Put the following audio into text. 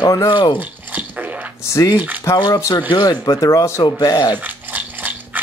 Oh no! See? Power-ups are good, but they're also bad.